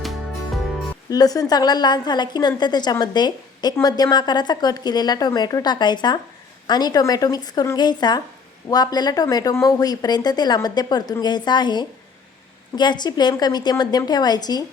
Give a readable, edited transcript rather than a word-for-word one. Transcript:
लसूण चांगला लाल झाला की नंतर त्याच्यामध्ये एक मध्यम आकाराचा कट केलेला टोमॅटो टाकायचा आणि टोमॅटो मिक्स करून घ्यायचा व आपल्याला टोमॅटो मऊ होईपर्यंत तेलामध्ये परतून घ्यायचा आहे. गॅसची फ्लेम कमी ते मध्यम ठेवायची.